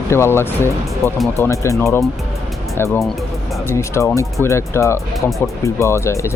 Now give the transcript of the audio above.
দেখতে ভালো লাগছে। প্রথমত অনেকটাই নরম এবং জিনিসটা অনেক পইরা একটা কমফোর্ট ফিল পাওয়া যায়।